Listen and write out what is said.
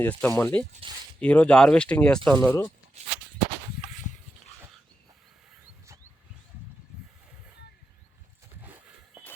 చేస్తాం మళ్ళీ. ఈరోజు హార్వెస్టింగ్ చేస్తూ ఉన్నారు.